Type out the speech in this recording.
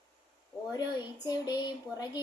ഓരോ ഈച്ചയുടെയും പുറകിൽ.